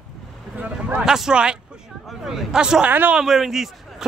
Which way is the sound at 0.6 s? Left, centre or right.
Centre.